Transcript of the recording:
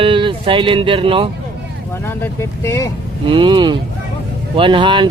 Cylinder, no? 150. 100.